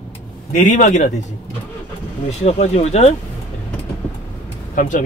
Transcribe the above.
내리막이나 되지. 그러면 신호 꺼지면, 그죠? 감점.